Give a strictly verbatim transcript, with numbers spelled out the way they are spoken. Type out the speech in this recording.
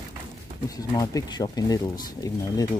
This is my big shop in Lidl's, even though Lidl.